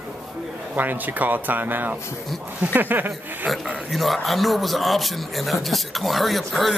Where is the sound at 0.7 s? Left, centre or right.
Right.